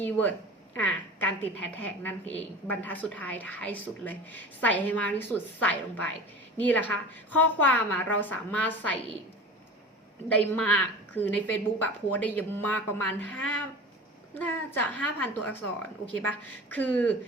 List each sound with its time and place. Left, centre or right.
0.0 s a woman's voice: centre
10.3 s a woman's voice: centre